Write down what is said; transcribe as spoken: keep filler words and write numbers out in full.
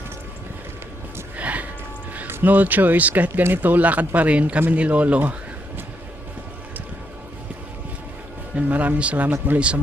No choice, kahit ganito, lakad pa rin kami ni Lolo. Yan, maraming salamat muli sa